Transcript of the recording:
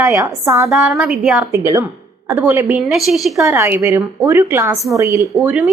സാധാരണ വിദ്യാർത്ഥികളും അതുപോലെ ഭിന്നശേഷിക്കാരായവരും ഒരു ക്ലാസ് മുറിയിൽ ഒരുമിച്ച്.